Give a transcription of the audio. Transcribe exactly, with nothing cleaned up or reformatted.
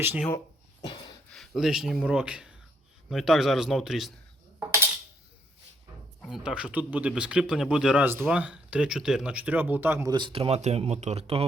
Лишнього, лишньої мороки. Ну і так зараз знов трісне. Так що тут буде без кріплення, буде раз, два, три, чотири. На чотирьох болтах буде тримати мотор. Того.